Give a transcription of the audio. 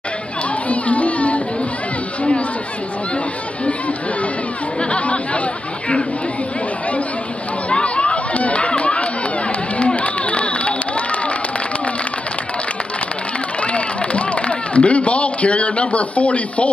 New ball carrier number 44.